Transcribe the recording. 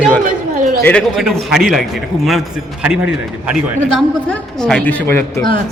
এটা খুব একটু ভারী লাগছে, এটা খুব মানে ভারী ভারী লাগছে, ভারী গয়না। দাম কোথায়? 3775।